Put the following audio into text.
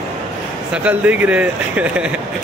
शकल देख रहे।